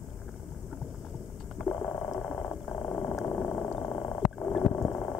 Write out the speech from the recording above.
(no speech)